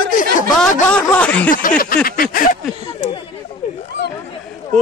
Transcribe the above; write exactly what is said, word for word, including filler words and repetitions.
भाग भाग भाग।